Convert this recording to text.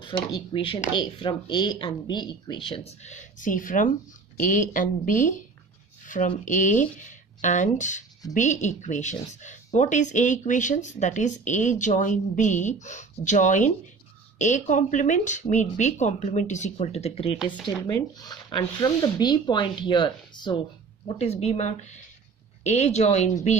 From equation A, from A and B equations. See, from A and B, from A and B equations. What is A equations? That is A join B join A complement meet B complement is equal to the greatest element. And from the B point here, so what is B mark? A join B.